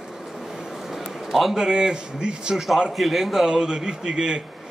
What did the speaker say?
Andere nicht so starke Länder oder wichtige